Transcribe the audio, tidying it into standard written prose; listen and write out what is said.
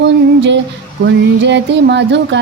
కుంజతి.